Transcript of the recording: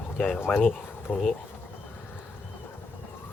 ใหญ่ออกมานี่ตรงนี้